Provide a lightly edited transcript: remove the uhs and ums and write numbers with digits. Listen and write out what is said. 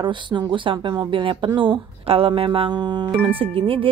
Harus nunggu sampai mobilnya penuh. Kalau memang cuma segini dia.